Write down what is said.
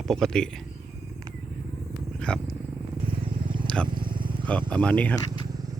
ปกติ ครับ ครับ ก็ประมาณนี้ครับ